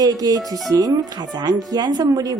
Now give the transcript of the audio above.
에게 주신 가장 귀한 선물이.